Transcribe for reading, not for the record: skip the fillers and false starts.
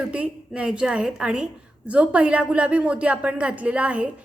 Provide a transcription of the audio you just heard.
शेवटी न्यायचे आहेत आणि जो पहिला गुलाबी मोती आपण घातलेला आहे.